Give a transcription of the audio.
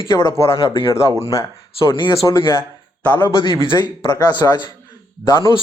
விட போகிறாங்க அப்படிங்கிறது தான் உண்மை. ஸோ நீங்கள் சொல்லுங்கள், தளபதி விஜய், பிரகாஷ் ராஜ், தனுஷ்.